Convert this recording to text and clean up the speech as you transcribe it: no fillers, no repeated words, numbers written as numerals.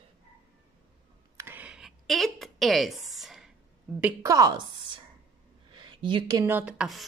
It is because you cannot afford.